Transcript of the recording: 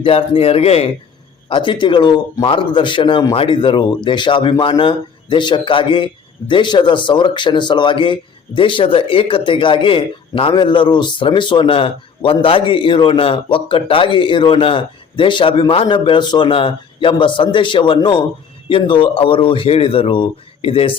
ವಿದ್ಯಾರ್ಥಿನಿಯರಿಗೆ ಅತಿಥಿಗಳು ಮಾರ್ಗದರ್ಶನ ಮಾಡಿದರು. ದೇಶಾಭಿಮಾನ, ದೇಶಕ್ಕಾಗಿ, ದೇಶದ ಸಂರಕ್ಷಣೆ ಸಲುವಾಗಿ, ದೇಶದ ಏಕತೆಗಾಗಿ ನಾವೆಲ್ಲರೂ ಶ್ರಮಿಸೋಣ, ಒಂದಾಗಿ ಇರೋಣ, ಒಕ್ಕಟ್ಟಾಗಿ ಇರೋಣ, ದೇಶಾಭಿಮಾನ ಬೆಳೆಸೋಣ ಎಂಬ ಸಂದೇಶವನ್ನು ಇಂದು ಅವರು ಹೇಳಿದರು. ಇದೇ.